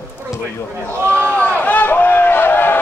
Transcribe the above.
Dove io.